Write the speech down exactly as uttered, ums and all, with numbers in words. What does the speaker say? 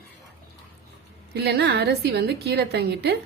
இல்லைன்னா அரிசி வந்து கீழே தங்கிட்டு.